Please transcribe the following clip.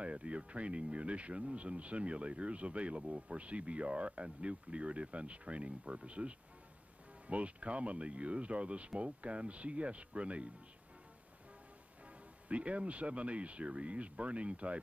Variety of training munitions and simulators available for CBR and nuclear defense training purposes. Most commonly used are the smoke and CS grenades. The M7A series burning type